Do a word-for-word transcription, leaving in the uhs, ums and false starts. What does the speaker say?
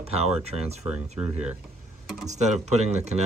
Power transferring through here. Instead of putting the connector